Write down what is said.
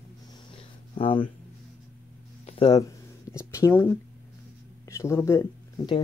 It's peeling just a little bit right there.